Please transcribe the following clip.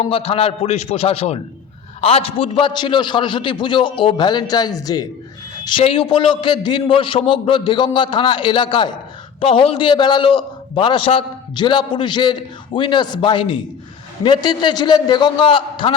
দেগঙ্গা থানার পুলিশ প্রশাসন। আজ বুধবার ছিল সরস্বতী পুজো ও ভ্যালেন্টাইন্স ডে। সেই উপলক্ষে দিনভর সমগ্র দেগঙ্গা থানা এলাকায় টহল দিয়ে বেড়ালো বারাসাত জেলা পুলিশের উইনার্স বাহিনী। নেতৃত্বে ছিলেন দেগঙ্গা থানা।